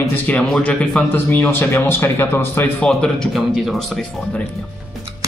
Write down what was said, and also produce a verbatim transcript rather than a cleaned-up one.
Schieriamo Jack il fantasmino, se abbiamo scaricato lo Straight Fodder giochiamo indietro lo Straight Fodder e via.